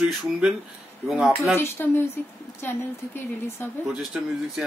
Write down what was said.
শুনবেন এবং আপনার প্রচেষ্টা মিউজিক চ্যানেল থেকে রিলিজ হবে। প্রচেষ্টা মিউজিক।